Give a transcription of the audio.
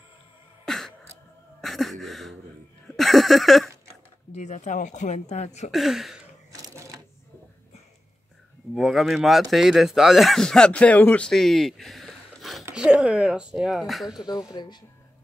Ide dobro. Dida tamo komentator. Boga mi Mate ide stavlja na te uši. Ja se ja. Ja sam rekao da ovo previše.